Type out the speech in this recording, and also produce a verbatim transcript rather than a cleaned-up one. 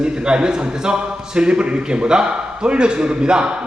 들어가 있는 상태에서 슬리브를 이렇게 뭐다 돌려주는 겁니다.